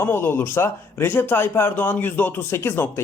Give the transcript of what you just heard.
İmamoğlu olursa Recep Tayyip Erdoğan %38.